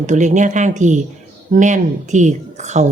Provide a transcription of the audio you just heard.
ตัวเลขแนวทางที่แม่นที่เข้า